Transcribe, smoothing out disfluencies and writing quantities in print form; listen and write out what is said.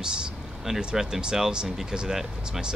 Under threat themselves, and because of that, it puts